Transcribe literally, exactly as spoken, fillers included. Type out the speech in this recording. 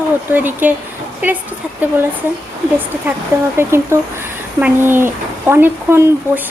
হতো এদিকে রেস্টে থাকতে বলেছে, রেস্টে থাকতে হবে, কিন্তু মানে অনেকক্ষণ বসে।